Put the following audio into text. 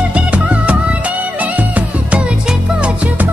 के कोने में तुझको छुपा।